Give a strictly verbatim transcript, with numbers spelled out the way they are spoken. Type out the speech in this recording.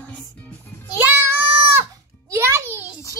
呀呀！你。